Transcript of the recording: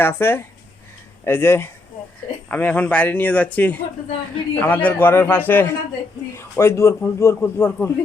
আছে। এই যে আমি এখন বাইরে নিয়ে যাচ্ছি আমাদের ঘরের পাশে। ওই দুয়ার খোল, দুয়ার খোল, দুয়ার খোল।